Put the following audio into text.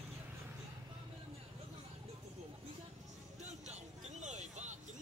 Giá 35.000 rất hân hạnh được phục vụ quý khách. Trân trọng kính mời và kính.